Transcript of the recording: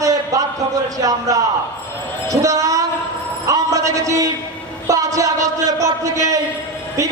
বাধ্য করেছি আমরা। সুতরাং আমরা দেখেছি 5ই আগস্টের পর থেকে।